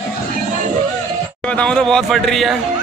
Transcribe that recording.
बताऊँ तो बहुत फट रही है।